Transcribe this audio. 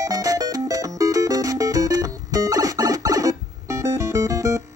(no speech)